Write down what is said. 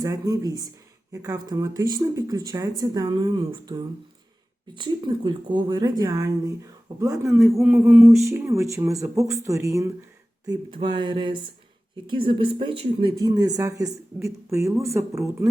Задня вісь, яка автоматично підключається даною муфтою. Підшипник кульковий, радіальний, обладнаний гумовими ущільнювачами з обох сторін, тип 2РС, які забезпечують надійний захист від пилу, забруднень.